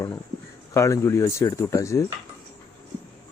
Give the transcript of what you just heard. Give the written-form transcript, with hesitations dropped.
காலஞ்சுழி வச்சு எடுத்து விட்டாச்சு.